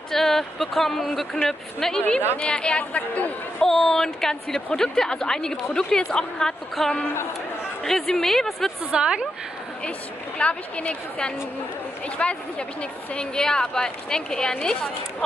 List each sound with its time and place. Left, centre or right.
0.1 s speech: centre
2.3 s a woman's voice: left
2.8 s a woman's voice: left
3.6 s a woman's voice: centre
8.9 s a woman's voice: centre
10.4 s a woman's voice: left